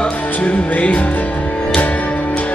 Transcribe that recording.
Up to me.